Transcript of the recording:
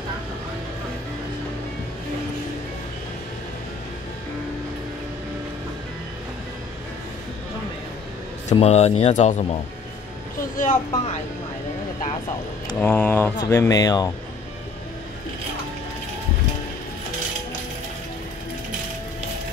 怎么了？你要找什么？就是要帮阿姨买的那个打扫的那个。哦，这边没有。